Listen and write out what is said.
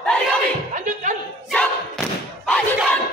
Dari kami. Lanjutkan. Siap. Lanjutkan.